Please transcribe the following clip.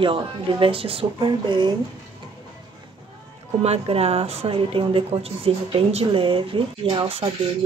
E ó, ele veste super bem. Fica uma graça, ele tem um decotezinho bem de leve e a alça dele